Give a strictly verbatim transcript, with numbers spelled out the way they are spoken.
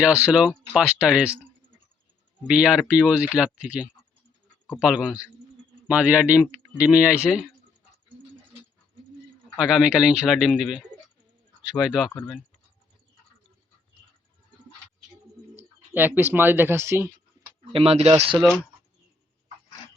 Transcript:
আসছিল পাঁচটা race বিআরপিওজি club থেকে গোপালগঞ্জ। মাদিরা ডিম ডিমে আইছে, আগামীকাল ইনশাল্লাহ ডিম দিবে, সবাই দোয়া করবেন। এক পিস মাদি দেখাচ্ছি, এই মাদিরা আসছিল।